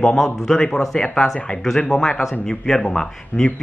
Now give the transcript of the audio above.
বোমাও দুটা টাইপৰ আছে, এটা আছে হাইড্ৰজেন বোমা, এটা আছে নিউক্লিয়াৰ বোমা।